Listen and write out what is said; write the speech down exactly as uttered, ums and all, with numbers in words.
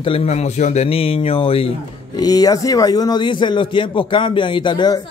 La misma emoción de niño y, y así va, y uno dice los tiempos cambian y tal vez.